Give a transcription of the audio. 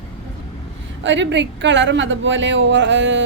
ഒരു ബ്രിക്ക് കളറും അതുപോലെ.